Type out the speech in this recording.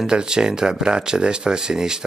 Al centro, abbraccia destra e sinistra.